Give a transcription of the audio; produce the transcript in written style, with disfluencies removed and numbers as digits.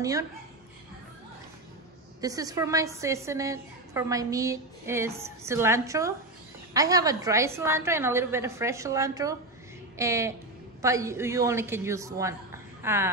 Onion. This is for my seasoning. For my meat is cilantro. I have a dry cilantro and a little bit of fresh cilantro, but you only can use one.